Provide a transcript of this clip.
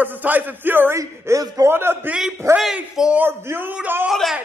Versus Tyson Fury is going to be paid for, viewed, all that.